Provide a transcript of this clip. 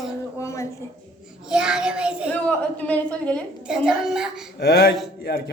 ও মারছে। এ আগে মেরেছে। তুই মেরে চলে গেলি। এই আর।